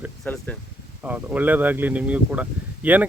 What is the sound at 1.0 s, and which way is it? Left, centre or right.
Speech, right.